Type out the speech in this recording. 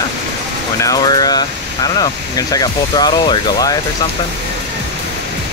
Well, now we're, I don't know, we're gonna check out Full Throttle or Goliath or something.